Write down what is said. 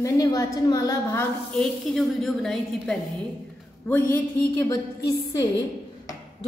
मैंने वाचनमाला भाग 1 की जो वीडियो बनाई थी पहले, वो ये थी कि इससे जो